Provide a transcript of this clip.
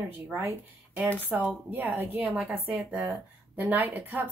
Energy, right? And so, yeah, again, like I said, the Knight of Cups.